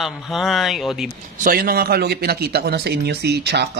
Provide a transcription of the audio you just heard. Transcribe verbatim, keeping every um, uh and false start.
Hi! O, di. So ayun mga kalugit, pinakita ko na sa inyo si Chaka.